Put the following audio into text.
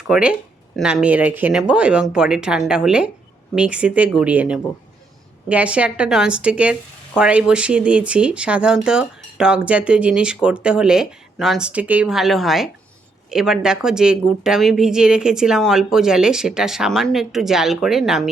করে নামিয়ে রেখে নেব এবং পরে ঠান্ডা হলে মিক্সিতে গুঁড়িয়ে নেব। গ্যাসে একটা ননস্টিকের কড়াই বসিয়ে দিয়েছি। সাধারণত টক জাতীয় জিনিস করতে হলে ননস্টিকেই ভালো হয়। এবার দেখো, যে গুড়টা আমি ভিজিয়ে রেখেছিলাম অল্প জলে, সেটা সামান্য একটু জাল করে নামিয়ে।